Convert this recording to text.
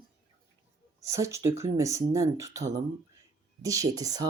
Saç dökülmesinden tutalım, diş eti.